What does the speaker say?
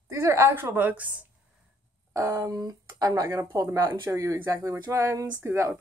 These are actual books. I'm not gonna pull them out and show you exactly which ones, because that would